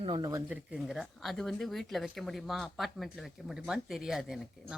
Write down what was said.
ஒன்று வந்திருக்குங்கிற. அது வந்து வீட்டில் வைக்க முடியுமா, அப்பார்ட்மெண்ட்டில் வைக்க முடியுமான்னு தெரியாது எனக்கு. நான்.